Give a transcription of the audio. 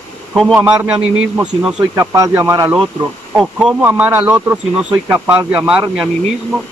¿Cómo amarme a mí mismo si no soy capaz de amar al otro? ¿O cómo amar al otro si no soy capaz de amarme a mí mismo?